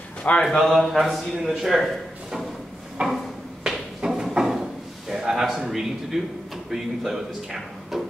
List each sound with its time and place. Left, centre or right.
0.2 s a man's voice: centre
0.6 s speech: centre
3.0 s a sound: right
4.0 s drawer open or close: centre
6.7 s speech: centre